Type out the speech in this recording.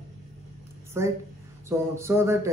Right? So that